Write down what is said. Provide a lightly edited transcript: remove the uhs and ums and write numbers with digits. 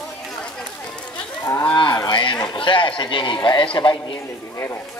Ah, bueno, pues ese llega y va, ese va y viene el dinero.